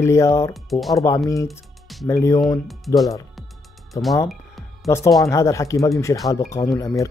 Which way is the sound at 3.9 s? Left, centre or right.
Centre.